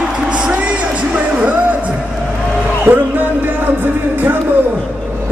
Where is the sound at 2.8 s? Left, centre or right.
Right.